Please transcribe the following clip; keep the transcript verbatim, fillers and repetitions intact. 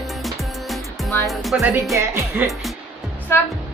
पता नहीं क्या है। सब।